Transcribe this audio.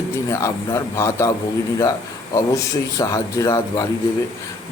দিনে আপনার ভাতা ভগিনীরা অবশ্যই সাহায্যের হাত বাড়িয়ে দেবে।